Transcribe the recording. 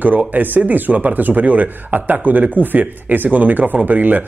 Micro SD, sulla parte superiore attacco delle cuffie e secondo microfono per il